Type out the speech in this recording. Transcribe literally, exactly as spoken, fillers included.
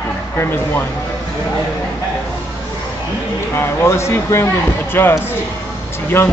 Grim is one. All right, well, let's see if Grim can adjust to young.